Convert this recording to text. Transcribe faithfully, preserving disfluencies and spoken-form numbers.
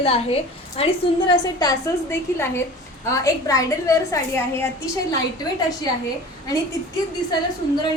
आहे आणि सुंदर असे टॅसल्स देखील आहेत. अ, एक ब्रायडल वेअर साडी आहे, अतिशय लाईटवेट अशी आहे आणि तितकीच दिसायला सुंदर आणि.